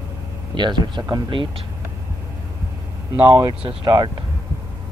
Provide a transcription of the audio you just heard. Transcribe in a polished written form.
Yes, it's a complete. Now it's a start.